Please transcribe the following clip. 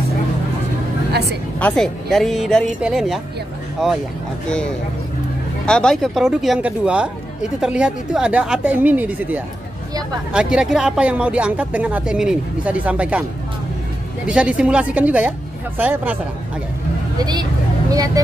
AC. AC dari PLN ya? Iya, Pak. Oh iya, oke. Baik, ke produk yang kedua, itu terlihat itu ada ATM mini di situ ya? Iya, Pak. Kira-kira apa yang mau diangkat dengan ATM mini ini? Bisa disampaikan? Jadi, bisa disimulasikan juga ya? Iya, Saya penasaran. Oke. Jadi mini ATM.